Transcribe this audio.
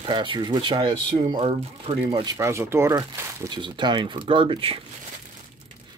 Passers, which I assume are pretty much spazzatura, which is Italian for garbage.